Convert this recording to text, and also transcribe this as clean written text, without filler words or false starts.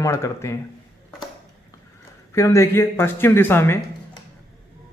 करते हैं। फिर हम देखिए पश्चिम दिशा में।